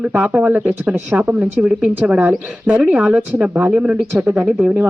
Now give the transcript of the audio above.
పాపం వల్ల తెచ్చుకున్న శాపం నుంచి విడిపించబడాలి. నరుని ఆలోచన బాల్యం నుండి చెడ్డదని దేవుని.